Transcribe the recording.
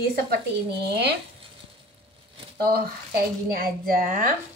Seperti ini. Tuh, kayak gini aja.